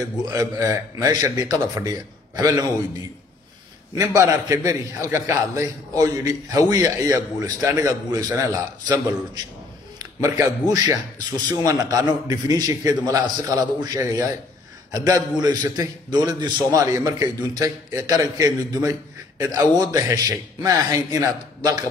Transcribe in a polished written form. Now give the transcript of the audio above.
Meesha dhiiqada fadhiya waxba lama weydiiyo. Nin baan arkay beri halkan ka hadlay oo yidhi Hawiya ayaa guulaystay, annagaa guulaysanaan lahaa. Sambaloolshe. Marka guusha isku si uma naqaano, definitionkeedu malaha si qalada u sheegayaa. Haddaad guulaysatay, dowladdii Soomaaliya markay duntay ee qarankeenu dumay eed awoodda heshay, ma ahayn inaad dalka.